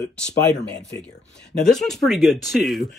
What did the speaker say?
Spider-Man figure. Now, this one's pretty good, too.